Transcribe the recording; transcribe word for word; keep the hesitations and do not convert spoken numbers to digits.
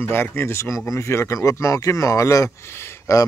Werk nie, dis hoekom ek hom nie vir julle kan oopmaak nie, maar hulle.